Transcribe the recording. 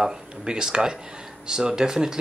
Big Sky. So definitely.